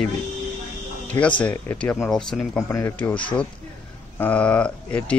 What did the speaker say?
ঠিক আছে, এটি আপনার অপসোনিন কোম্পানির একটি ওষুধ। এটি।